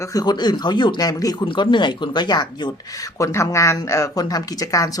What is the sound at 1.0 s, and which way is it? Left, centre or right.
Speech, left.